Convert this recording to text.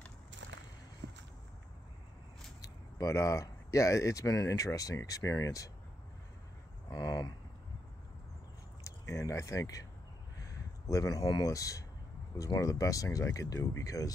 But yeah, it's been an interesting experience. And I think living homeless was one of the best things I could do because